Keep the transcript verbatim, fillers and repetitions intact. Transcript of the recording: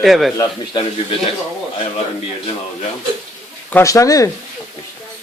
Evet. altmış tane bir bedek ayarladım, bir yerden alacağım. Kaç tane?